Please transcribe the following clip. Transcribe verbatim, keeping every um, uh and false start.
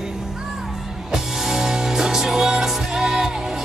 Don't you wanna stay?